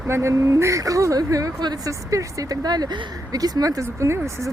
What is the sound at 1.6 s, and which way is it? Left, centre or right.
Speech, right.